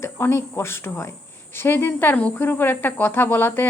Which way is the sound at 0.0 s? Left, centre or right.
Left.